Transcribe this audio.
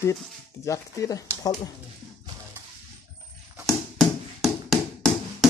ទៀតប្រយ័ត្នទៀតផុល។